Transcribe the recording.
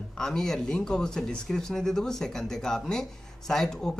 আমি এর লিঙ্ক অবশ্যই ডিসক্রিপশনে দিয়ে দেবো, সেখান থেকে আপনি সাইট ওপেন।